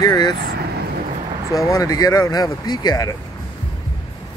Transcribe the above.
Curious, so I wanted to get out and have a peek at it.